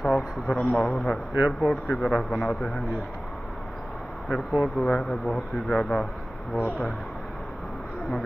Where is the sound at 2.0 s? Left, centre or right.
Centre.